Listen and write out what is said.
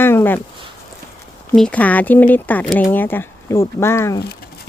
างแบบ มีขาที่ไม่ได้ตัดอะไรเงี้ยจ้ะหลุดบ้าง